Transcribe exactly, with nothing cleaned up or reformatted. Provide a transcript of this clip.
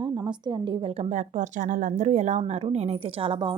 నమస్తే అండి, welcome back to our channel. అందరూ ఎలా ఉన్నారు? నేనైతే చాలా బాగున్నాను.